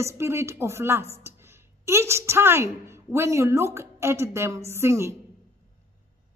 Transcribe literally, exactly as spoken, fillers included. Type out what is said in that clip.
Spirit of lust each time when you look at them singing.